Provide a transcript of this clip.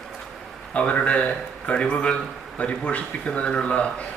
അവരുടെ കഴിവുകൾ പരിപോഷിപ്പിക്കുന്നതിനുള്ള.